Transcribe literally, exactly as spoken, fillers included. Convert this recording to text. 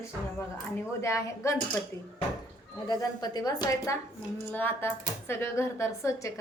बघा. आणि उद्या आहे गणपती, उद्या गणपती बसवायचा. म्हणलं आता सगळं घरदार स्वच्छ.